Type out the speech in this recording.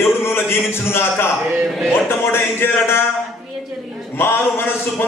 దేవుడు మిమ్మల్ని దీవించును గాక. మొట్టమొదట ఏం చేయాలట? మారు మనస్సు.